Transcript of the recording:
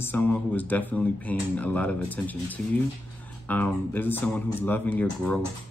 Someone who is definitely paying a lot of attention to you. This is someone who's loving your growth.